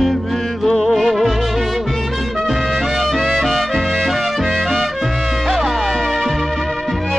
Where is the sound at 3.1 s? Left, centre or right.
Centre.